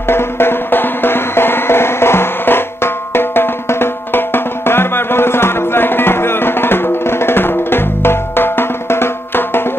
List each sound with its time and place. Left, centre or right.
0.1 s music: left